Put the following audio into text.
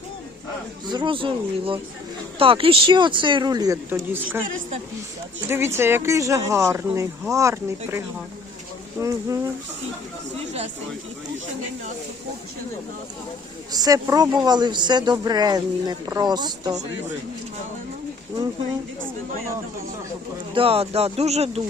Зрозуміло. Так, і ще оцей рулет тоді. 450. Дивіться, який же гарний, гарний, пригарний. Угу. Свіжесенький, тушене м'ясо, копчене м'ясо. Все пробували, все добренне просто. Угу. Да, дуже-дуже.